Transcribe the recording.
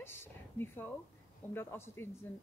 Niveau. Omdat als het in zijn